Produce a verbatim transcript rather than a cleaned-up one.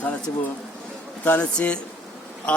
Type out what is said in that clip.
Tanesi bu. Bir tanesi.